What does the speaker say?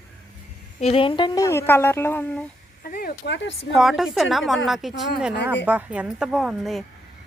ఇదేంటండి ఈ కలర్లో ఉంది? అదే క్వార్టర్స్. క్వార్టర్సేనా? మొన్న నాకు ఇచ్చిందేనా? అబ్బా ఎంత బాగుంది.